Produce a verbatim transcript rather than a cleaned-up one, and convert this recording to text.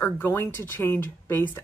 are going to change based